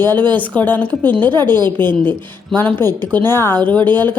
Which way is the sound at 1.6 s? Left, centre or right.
Left.